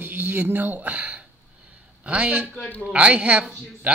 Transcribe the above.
You know, I It's a good movie. I have.